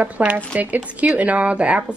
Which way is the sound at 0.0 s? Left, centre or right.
Centre.